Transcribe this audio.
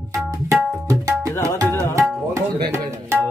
(no speech)